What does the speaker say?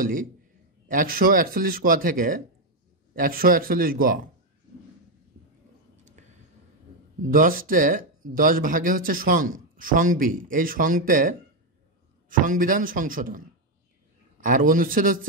বলি 141 ক থেকে 141 গ। 10টে 10 ভাগে হচ্ছে সংবি, এই সংতে সংবিধান সংশোধন, আর অনুচ্ছেদ হচ্ছে।